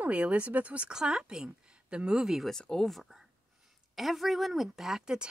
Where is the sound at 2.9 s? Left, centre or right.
Centre.